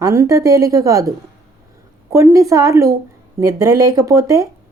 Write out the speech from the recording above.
అంత తేలిక కాదు. కొన్నిసార్లు నిద్ర లేకపోతే.